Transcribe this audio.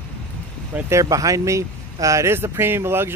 Right there behind me. It is the premium luxury.